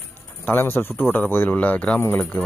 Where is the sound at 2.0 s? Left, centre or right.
Left.